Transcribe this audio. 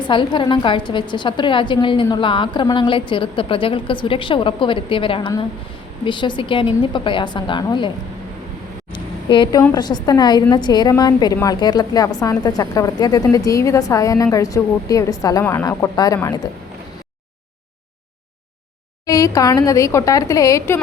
സൽഭരണം കാഴ്ചവെച്ച് ശത്രുരാജ്യങ്ങളിൽ നിന്നുള്ള ആക്രമണങ്ങളെ ചെറുത്ത് പ്രജകൾക്ക് സുരക്ഷ ഉറപ്പുവരുത്തിയവരാണെന്ന് വിശ്വസിക്കാൻ ഇന്നിപ്പോൾ പ്രയാസം കാണുമല്ലേ? ഏറ്റവും പ്രശസ്തനായിരുന്ന ചേരമാൻ പെരുമാൾ, കേരളത്തിലെ അവസാനത്തെ ചക്രവർത്തി, അദ്ദേഹത്തിന്റെ ജീവിത സായാഹ്നം കഴിച്ചു കൂട്ടിയ ഒരു സ്ഥലമാണ്, കൊട്ടാരമാണിത്. ഈ കാണുന്നത് ഈ കൊട്ടാരത്തിലെ ഏറ്റവും